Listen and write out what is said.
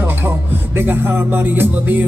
내가 할 말이 없는.